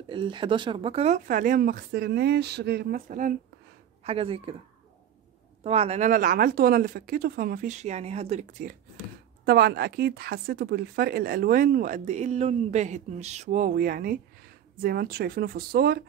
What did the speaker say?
ال 11 بكرة فعليا ما خسرناش غير مثلا حاجة زي كده، طبعا لأن أنا اللي عملته وأنا اللي فكيته فما فيش يعني هدر كتير. طبعا أكيد حسيتوا بالفرق الألوان وقد إيه اللون باهت مش واو يعني زي ما أنتم شايفينه في الصور.